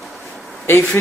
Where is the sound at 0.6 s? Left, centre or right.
Left.